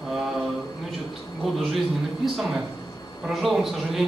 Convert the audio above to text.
Значит, годы жизни написаны. Прожил он, к сожалению,